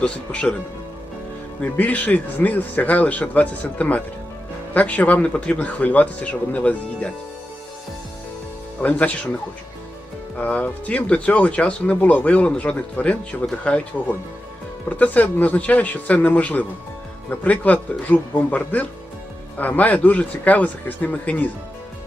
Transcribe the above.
Досить поширеними. Найбільший з них сягає лише 20 см, так що вам не потрібно хвилюватися, що вони вас з'їдять. Але не значить, що не хочуть. Втім, до цього часу не було виявлено жодних тварин, що видихають вогонь. Проте це не означає, що це неможливо. Наприклад, жук-бомбардир має дуже цікавий захисний механізм.